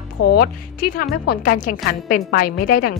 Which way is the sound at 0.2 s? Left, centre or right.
Left.